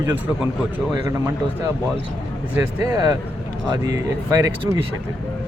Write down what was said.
Individuals కూడా కొనుక్కోవచ్చు. ఎక్కడ మంట వస్తే ఆ బాల్స్ విసిరేస్తే అది ఫైర్ ఎక్స్టింగ్విష్ అవుతుంది.